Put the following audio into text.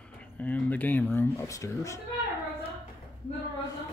And the game room upstairs. What's the matter, Rosa? Little Rosa?